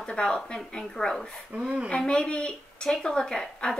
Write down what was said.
Development and growth. And maybe take a look at other